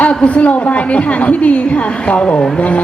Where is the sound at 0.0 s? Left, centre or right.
Left.